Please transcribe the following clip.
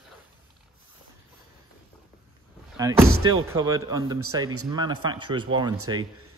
And it's still covered under Mercedes manufacturer's warranty.